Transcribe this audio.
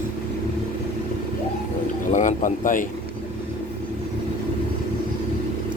Kailangan pantay.